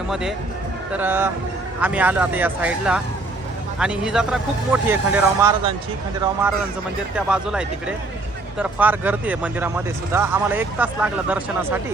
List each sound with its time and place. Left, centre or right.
0.1 s speech: centre